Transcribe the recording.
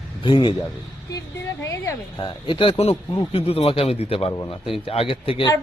ভেঙে যাবে। টিপ দিলে ভেঙে যাবে। হ্যাঁ, এটার কোনো ক্লু কিন্তু তোমাকে আমি দিতে পারবো না, তুমি আগের থেকে। আর।